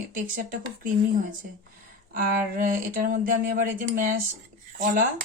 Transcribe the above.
টেক্সচারটা খুব ক্রিমি হয়েছে। আর এটার মধ্যে আমি আবার এই যে ম্যাশ কলা।